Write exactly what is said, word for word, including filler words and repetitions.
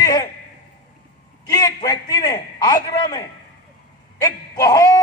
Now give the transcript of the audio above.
है कि एक व्यक्ति ने आगरा में एक बहुत।